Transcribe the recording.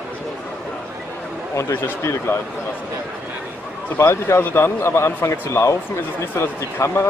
Und durch das Spiel gleiten zu lassen. Sobald ich also dann aber anfange zu laufen, ist es nicht so, dass ich die Kamera